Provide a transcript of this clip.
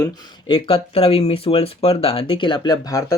71वी miss world स्पर्धा देखील आपल्या भारतात.